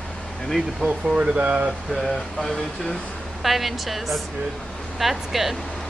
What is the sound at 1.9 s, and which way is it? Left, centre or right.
Speech, centre.